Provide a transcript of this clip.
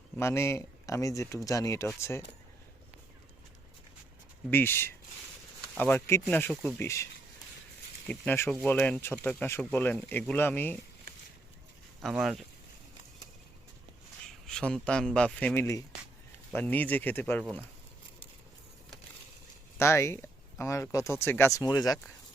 মানে আমি যেটুকু জানি এটা হচ্ছে বিষ, আবার কীটনাশকও বিষ। কীটনাশক বলেন, ছত্রাকনাশক বলেন, এগুলো আমি আমার সন্তান বা ফ্যামিলি বা নিজে খেতে পারবো না। তাই আমার কথা হচ্ছে গাছ মরে যাক।